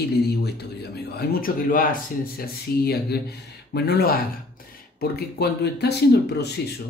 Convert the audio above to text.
Le digo esto, querido amigo? Hay muchos que lo hacen, se hacía, que... Bueno, no lo haga, porque cuando está haciendo el proceso,